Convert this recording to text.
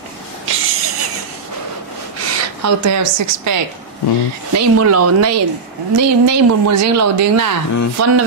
How to have six pack. Na imu lou, na imu mu jing lou ding na. Phone na.